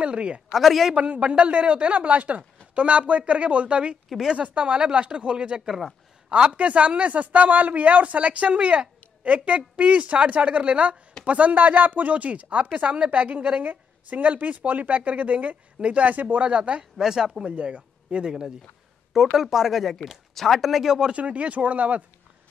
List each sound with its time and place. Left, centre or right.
0.0 s speech: right
0.6 s speech: centre
0.9 s speech: right
5.7 s a man's voice: centre
6.2 s speech: right
16.4 s speech: right
17.0 s a man's voice: centre
17.5 s speech: right
19.1 s speech: centre
21.1 s speech: right